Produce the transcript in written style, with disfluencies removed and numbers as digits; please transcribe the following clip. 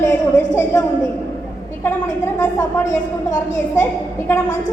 లేదు, వెస్టీజ్లో ఉంది. ఇక్కడ మన ఇద్దరం కలిసి సపోర్ట్ చేసుకుంటూ వర్క్ చేస్తే ఇక్కడ మంచి.